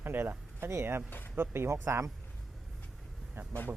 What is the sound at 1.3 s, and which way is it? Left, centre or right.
Speech, right.